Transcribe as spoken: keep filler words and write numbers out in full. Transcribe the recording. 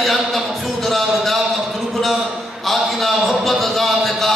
अंत मकसूदना व रज़ा मतलूबना आतिना मोहब्बत ज़ात का।